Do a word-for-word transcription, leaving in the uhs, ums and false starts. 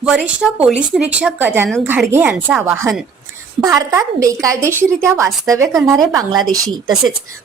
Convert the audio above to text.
वरिष्ठ पोलीस निरीक्षक गजानन घाडगे यांचं आवाहन. भारतात बेकायदेशीररित्या वास्तव्य करणारे बांगलादेशी तसेच.